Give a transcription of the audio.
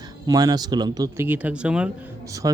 Minus করলাম, তো কী থাকছে আমার?